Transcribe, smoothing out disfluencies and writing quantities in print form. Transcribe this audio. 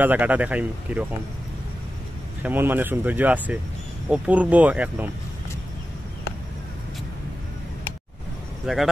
জাগাটা দেখাইমু কিরকম, কেমন মানে সৌন্দর্য আছে, অপূর্ব একদম। জাগাটা।